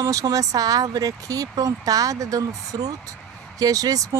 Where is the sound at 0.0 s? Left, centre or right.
Right.